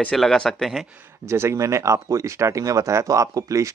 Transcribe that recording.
कैसे लगा सकते हैं, जैसे कि मैंने आपको स्टार्टिंग में बताया, तो आपको प्ले